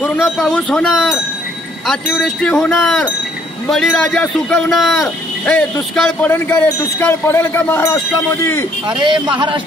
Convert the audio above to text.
पूर्ण पाऊस होणार, अतिवृष्टी होणार, बळीराजा सुकवणार. ए दुष्काळ पडेल का रे? दुष्काळ पडेल का महाराष्ट्रामध्ये? अरे महाराष्ट्र.